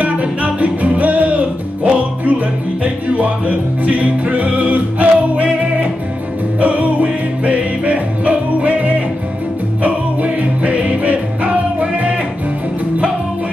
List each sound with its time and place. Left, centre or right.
0.0 s music: right